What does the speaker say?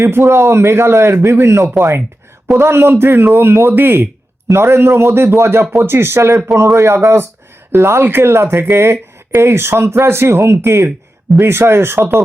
ত্রিপুরা ও মেঘালয়ের বিভিন্ন পয়েন্ট। প্রধানমন্ত্রী নরেন্দ্র মোদী 2025 সালের 15ই আগস্ট লালকেল্লা থেকে এই সন্ত্রাসী হুমকির বিষয়ে সতর্ক।